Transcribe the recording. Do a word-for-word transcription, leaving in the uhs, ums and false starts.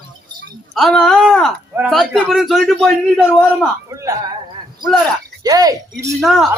ஆமா, சத்தியபுரம் சொல்லிட்டு போய் நின்னுட்டாரு ஓரமா உள்ளார. ஏய். இல்லைன்னா.